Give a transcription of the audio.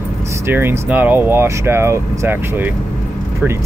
Steering's not all washed out. It's actually pretty